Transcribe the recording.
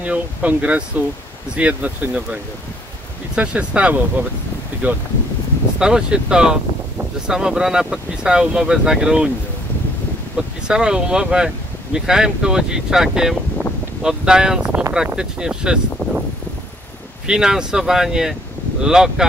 Kongresu Zjednoczeniowego. I co się stało wobec tych tygodni? Stało się to, że Samoobrona podpisała umowę z Agrounią. Podpisała umowę z Michałem Kołodziejczakiem, oddając mu praktycznie wszystko. Finansowanie, lokal.